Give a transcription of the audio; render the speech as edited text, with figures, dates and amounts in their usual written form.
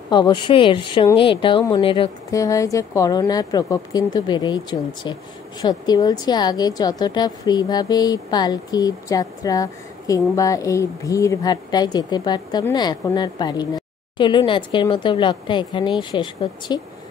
অবশ্যই এর সঙ্গে এটাও মনে রাখতে হয় যে করোনার প্রকোপ কিন্তু বেড়েই চলছে। সত্যি বলছি, আগে যতটা ফ্রিভাবে এই পালকি যাত্রা কিংবা এই ভিড় ভাট্টায় যেতে পারতাম না, এখন আর পারি না। চলুন আজকের মতো ব্লগটা এখানেই শেষ করছি।